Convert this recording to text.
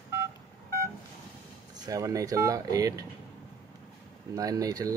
7 नहीं चल रहा, 8 9 नहीं चल रहा।